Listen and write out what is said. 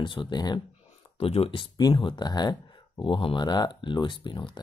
होते हैं, तो जो स्पिन होता है वो हमारा लो स्पिन होता है।